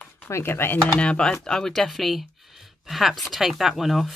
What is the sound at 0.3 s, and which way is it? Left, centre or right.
Speech, left.